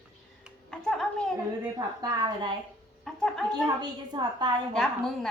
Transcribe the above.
อ่ะ จับเอาแม่นะ เออ ได้พับตาเลยได้ อ่ะ จับเอา เมื่อกี้เฮาบีจะสอดตายังบ่ จับมึงนะ